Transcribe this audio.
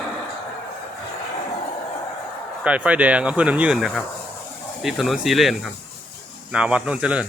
ใกล้ไฟแดงอำเภอน้ำยืนนะครับ ติดถนนสีเลนครับ หน้าวัดโนนเจริญ